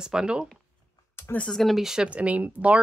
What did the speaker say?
Bundle. This is going to be shipped in a large